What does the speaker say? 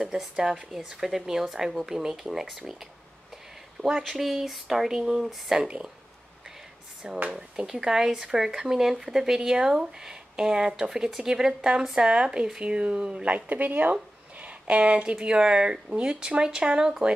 Of the stuff is for the meals I will be making next week. Well, actually starting Sunday. So thank you guys for coming in for the video, and don't forget to give it a thumbs up if you like the video. And if you're new to my channel, go ahead.